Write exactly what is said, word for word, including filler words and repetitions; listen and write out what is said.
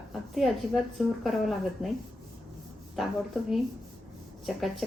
अगदी अजिबात जोर करावा लागत नाही, ताबडतोब हे चकाचक.